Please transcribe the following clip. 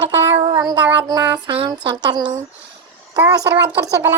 કરાવું અમદાવાદના સાયન્સ સેન્ટરની. તો શરૂઆત કરશું પહેલાં.